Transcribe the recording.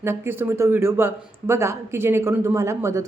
नक्कीच तुम्ही तो व्हिडिओ बघा की जेणेकरून तुम्हाला मदत.